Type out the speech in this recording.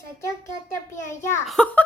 저쪽.